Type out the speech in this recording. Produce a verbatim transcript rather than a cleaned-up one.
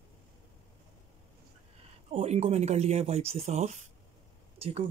और इनको मैंने कर लिया है वाइप से साफ़, ठीक हो।